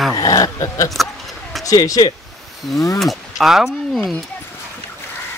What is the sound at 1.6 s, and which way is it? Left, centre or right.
Speech, left.